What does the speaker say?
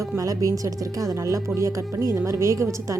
மேலே பீன்ஸ் எடுத்திருக்கேன். அதை நல்லா பொடியாக கட் பண்ணி இந்த மாதிரி வேக வச்சு தண்ணி.